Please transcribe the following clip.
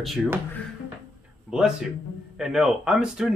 You. Bless you. And no, I'm a student.